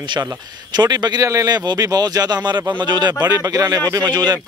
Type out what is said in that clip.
इंशाल्लाह। छोटी बकरियां ले लें, वो भी बहुत ज़्यादा हमारे पास मौजूद है, बड़ी बकरियां लें वो भी मौजूद है।